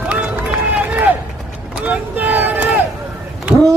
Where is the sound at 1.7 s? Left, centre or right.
Centre.